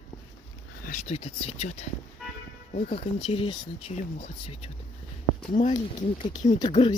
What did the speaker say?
А что это цветет? Ой, как интересно, черемуха цветет. Маленькими какими-то.